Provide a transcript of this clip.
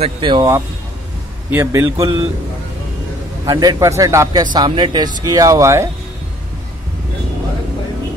सकते हो आप, ये बिल्कुल 100% आपके सामने टेस्ट किया हुआ है।